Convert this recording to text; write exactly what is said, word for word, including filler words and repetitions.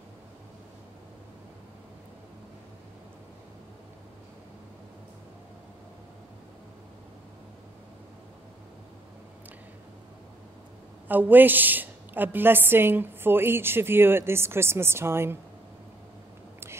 A wish, a blessing for each of you at this Christmas time.